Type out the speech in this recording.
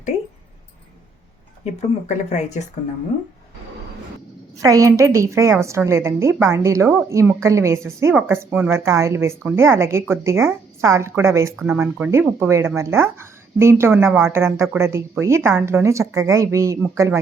ఇప్పుడు ముక్కలు ఫ్రై చేసుకుందాము. ఫ్రై అంటే డీప్ ఫ్రై అవసరం లేదండి. బాండీలో ఈ ముక్కల్ని వేసేసి ఒక స్పూన్ వరకు ఆయిల్ వేసుకోండి. అలాగే కొద్దిగా సాల్ట్ కూడా వేసుకున్నాం అనుకోండి. ఉప్పు వేయడం వల్ల దీంట్లో ఉన్న వాటర్ అంతా కూడా దిగిపోయి దాంట్లోనే చక్కగా ఇవి ముక్కలు.